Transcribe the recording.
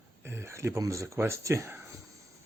Хлібом на заквасці.